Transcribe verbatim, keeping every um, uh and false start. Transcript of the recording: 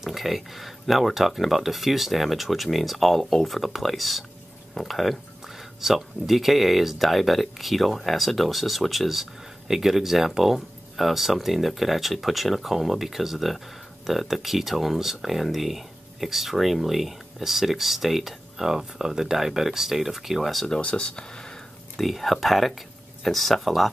Okay, now we're talking about diffuse damage, which means all over the place. Okay, so D K A is diabetic ketoacidosis, which is a good example of something that could actually put you in a coma because of the, the, the ketones and the extremely acidic state of, of the diabetic state of ketoacidosis. The hepatic encephalopathy.